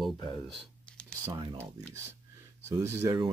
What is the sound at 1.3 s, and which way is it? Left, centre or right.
Speech, centre.